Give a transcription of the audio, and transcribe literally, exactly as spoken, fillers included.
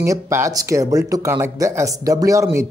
A patch cable to connect the S W R meter.